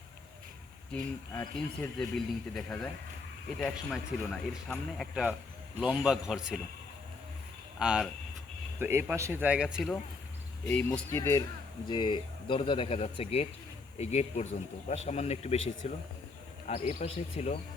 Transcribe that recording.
Tin set যে বিল্ডিংটি দেখা যায়, এটা একসময় ছিল না, এর সামনে একটা লম্বা ঘর ছিল। আর তো এ পাশে জায়গা ছিল এই মসজিদের যে দরজা দেখা যাচ্ছে গেট, এই গেট পর্যন্ত বা সামান্য একটু বেশি ছিল। আর এ পাশে ছিল।